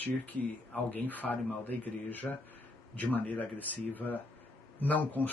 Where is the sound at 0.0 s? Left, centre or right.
Left.